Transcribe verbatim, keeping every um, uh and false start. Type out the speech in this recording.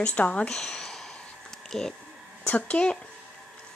Dog. It took it.